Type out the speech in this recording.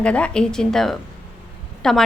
కదా, ఈ టమాటా.